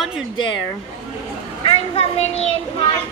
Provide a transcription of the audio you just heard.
Don't you dare. I'm the Minion.